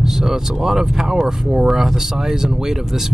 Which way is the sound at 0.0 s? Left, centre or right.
Centre.